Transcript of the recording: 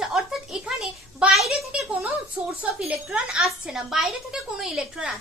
অর্থাৎ এখানে বাইরে থেকে কোনো source of electron আসছে না, বাইরে থেকে কোনো ইলেকট্রন।